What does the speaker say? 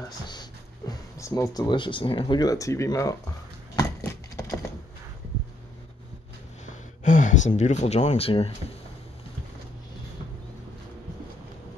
It smells delicious in here. Look at that TV mount. Some beautiful drawings here.